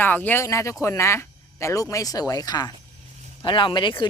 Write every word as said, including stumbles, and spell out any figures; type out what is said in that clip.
ดอกเยอะนะทุกคนนะ แต่ลูกไม่สวยค่ะ เพราะเราไม่ได้ขึ้น